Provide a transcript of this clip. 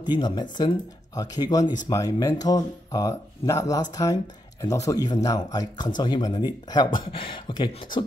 Dean of Medicine. Kheguan is my mentor, not last time, and also even now. I consult him when I need help. Okay, so